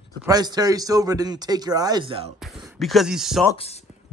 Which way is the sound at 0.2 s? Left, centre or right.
Centre.